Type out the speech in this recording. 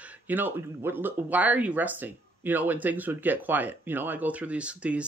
You know, why are you resting? You know, when things would get quiet, you know, I go through these